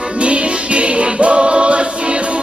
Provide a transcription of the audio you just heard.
Ніжки босі.